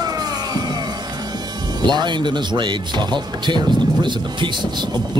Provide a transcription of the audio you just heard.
Blind in his rage, the Hulk tears the prison to pieces.